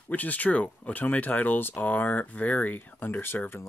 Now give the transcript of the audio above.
Which is true. Otome titles are very underserved in the